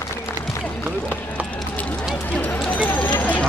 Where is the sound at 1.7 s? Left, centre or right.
Centre.